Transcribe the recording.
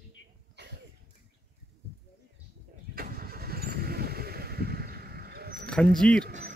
खंजीर।